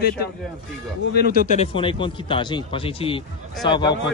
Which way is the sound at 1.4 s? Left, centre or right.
Centre.